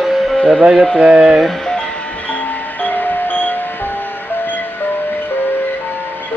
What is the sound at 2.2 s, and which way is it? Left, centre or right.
Music, left.